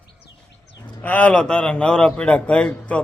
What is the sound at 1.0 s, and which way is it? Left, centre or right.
A man's voice, left.